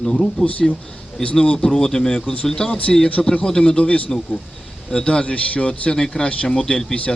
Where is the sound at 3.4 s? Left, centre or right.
Centre.